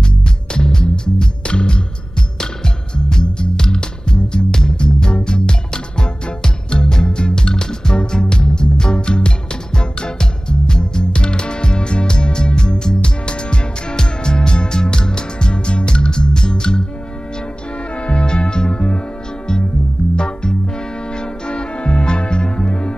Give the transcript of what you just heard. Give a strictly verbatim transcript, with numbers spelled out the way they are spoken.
(no speech)